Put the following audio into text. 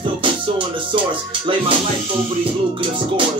Still pursuing the source. Lay my life over these lucrative scores.